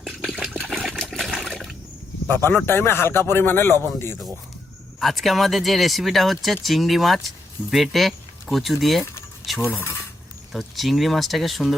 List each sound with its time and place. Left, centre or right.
0.0 s a sound: centre
0.7 s trickle: centre
2.2 s a man's voice: left
4.9 s speech: centre
10.5 s speech: centre